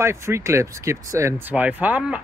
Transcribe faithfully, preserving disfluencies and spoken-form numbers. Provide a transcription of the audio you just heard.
Bei Free Clips gibt es in zwei Farben.